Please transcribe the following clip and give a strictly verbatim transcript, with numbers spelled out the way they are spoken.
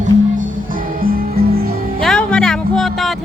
เดี๋ยวมาดามโคต่อ.